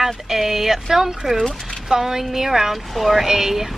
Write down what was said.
I have a film crew following me around for a